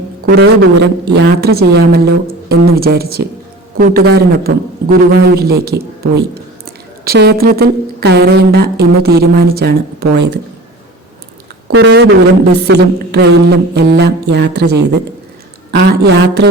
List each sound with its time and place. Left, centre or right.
0.3 s speech: right
11.7 s speech: right
12.5 s a woman's voice: right